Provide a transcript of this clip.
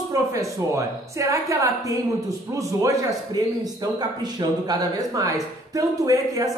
Professor? Será que ela tem muitos plus? Hoje as premium estão caprichando cada vez mais. Tanto é que essa